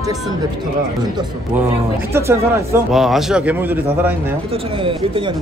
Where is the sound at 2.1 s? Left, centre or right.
Centre.